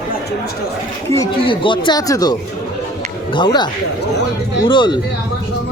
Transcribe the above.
কি কি গচ্চা আছে তো? ঘাউড়া, উড়ল।